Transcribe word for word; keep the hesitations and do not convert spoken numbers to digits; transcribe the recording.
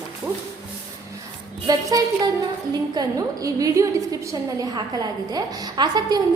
ವೆಬ್ಸೈಟ್ನ ಲಿಂಕನ್ನು ಈ ವಿಡಿಯೋ ಡಿಸ್ಕ್ರಿಪ್ಷನ್ನಲ್ಲಿ ಹಾಕಲಾಗಿದೆ. ಆಸಕ್ತಿ.